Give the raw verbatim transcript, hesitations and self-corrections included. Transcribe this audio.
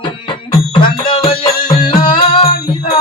தந்தவள் எல்லாம்.